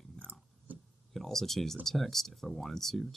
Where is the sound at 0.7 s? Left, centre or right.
Right.